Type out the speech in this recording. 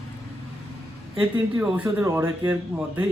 এই তিনটি ঔষধের অনেকের মধ্যে।